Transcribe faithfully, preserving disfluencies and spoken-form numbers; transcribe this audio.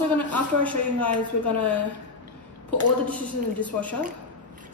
Gonna, after I show you guys, we're gonna put all the dishes in the dishwasher.